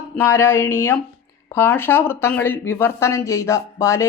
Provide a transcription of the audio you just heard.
നാരായണീയം ഭാഷാവൃത്തങ്ങളിൽ വിവർത്തനം ചെയ്ത.